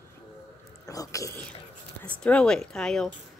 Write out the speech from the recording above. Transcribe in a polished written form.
Okay, let's throw it, Kyle.